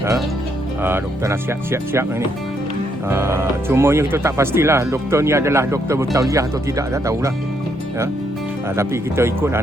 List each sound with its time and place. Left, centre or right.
0.8 s speech: centre
8.7 s speech: centre